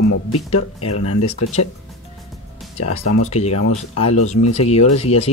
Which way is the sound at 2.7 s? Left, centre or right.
Left.